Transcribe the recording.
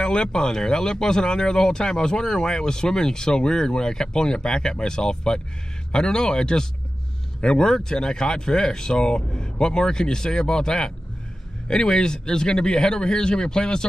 That lip on there. That lip wasn't on there the whole time. I was wondering why it was swimming so weird when I kept pulling it back at myself, but I don't know. It worked and I caught fish. So what more can you say about that? Anyways, there's going to be a head over here. There's going to be a playlist.